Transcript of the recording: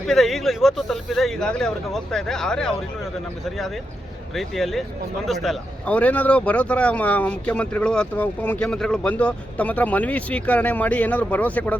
ತಲುಪಿದೆ, ಈಗಲೂ ಇವತ್ತು ತಲುಪಿದೆ, ಈಗಾಗಲೇ ಅವ್ರಿಗೆ ಹೋಗ್ತಾ ಇದೆ. ಆದರೆ ಅವ್ರು ಇನ್ನೂ ನಮ್ಗೆ ಸರಿಯಾದ ರೀತಿಯಲ್ಲಿ ಸ್ಪಂದಿಸ್ತಾ ಇಲ್ಲ. ಅವರೇನಾದರೂ ಬರೋ ಥರ ಮುಖ್ಯಮಂತ್ರಿಗಳು ಅಥವಾ ಉಪಮುಖ್ಯಮಂತ್ರಿಗಳು ಬಂದು ತಮ್ಮ ಹತ್ರ ಮನವಿ ಸ್ವೀಕರಣೆ ಮಾಡಿ ಏನಾದರೂ ಭರವಸೆ ಕೊಡೋ.